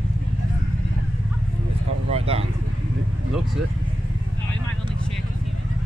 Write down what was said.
It's coming right down. Looks it. Oh, it might only shake a few.